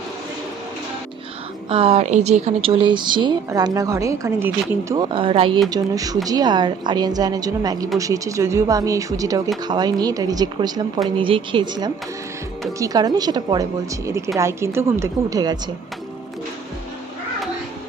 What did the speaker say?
আর এই যে এখানে চলে এসেছি রান্নাঘরে। এখানে দিদি কিন্তু রাইয়ের জন্য সুজি আর আরিয়ান জায়ানের জন্য ম্যাগি বসিয়েছে। যদিও বা আমি এই সুজিটা ওকে খাওয়াইনি, এটা রিজেক্ট করেছিলাম, পরে নিজেই খেয়েছিলাম। তো কী কারণে সেটা পরে বলছি। এদিকে রাই কিন্তু ঘুম থেকে উঠে গেছে।